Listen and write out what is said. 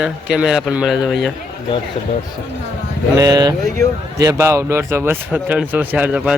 Camera પણ મળે છે અહીંયા. 150, 150. અને જે ભાવ 150, 200, 300, 400, 500.